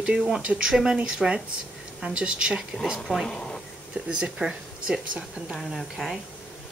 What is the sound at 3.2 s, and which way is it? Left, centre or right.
Speech, centre.